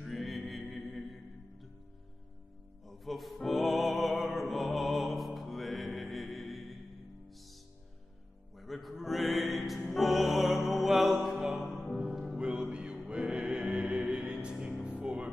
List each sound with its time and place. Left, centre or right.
0.0 s music: centre
2.9 s music: centre
8.5 s music: centre